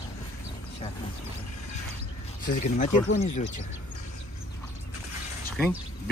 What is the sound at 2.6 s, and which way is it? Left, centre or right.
Speech, left.